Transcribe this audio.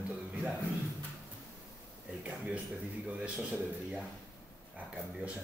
De unidades. El cambio específico de eso se debería a cambios.